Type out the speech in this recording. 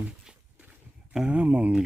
อ้าหมองนี่